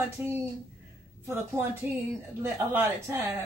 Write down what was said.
For the quarantine allotted time.